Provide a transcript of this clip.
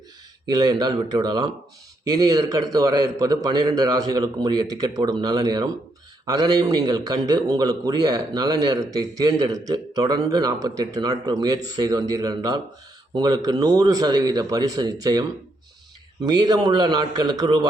இல்லை என்றால் விட்டுவிடலாம். இனி இதற்கடுத்து வர இருப்பது 12 ராசிகளுக்கும் உரிய டிக்கெட் போடும் நல்ல நேரம். அதனையும் நீங்கள் கண்டு உங்களுக்குரிய நல்ல நேரத்தை தேர்ந்தெடுத்து தொடர்ந்து 48 நாட்கள் முயற்சி செய்து வந்தீர்கள் என்றால் உங்களுக்கு 100% பரிசு நிச்சயம். மீதமுள்ள நாட்களுக்கு ரூபாய்.